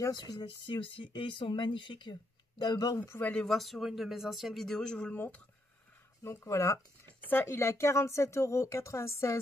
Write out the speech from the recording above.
Bien celui-ci aussi. Et ils sont magnifiques. D'abord, vous pouvez aller voir sur une de mes anciennes vidéos, je vous le montre. Donc voilà. Ça, il a 47,96 €.